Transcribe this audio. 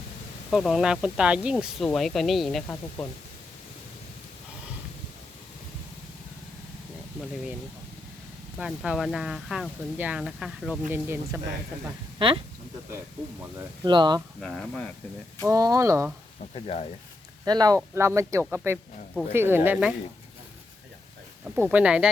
โคกหนองนาคุณตายิ่งสวยกว่านี้อีกนะคะ ทุกคน เนี่ยบริเวณ บ้านภาวนาข้างสวนยางนะคะ ลมเย็นๆสบายๆฮะ มันจะแตกปุ้มหมดเลย เหรอ หนามากทีนี้ อ๋อเหรอ มันขยาย แล้วเรามาจกเอาไปปลูกที่อื่นได้ไหม ปลูกไปไหนได้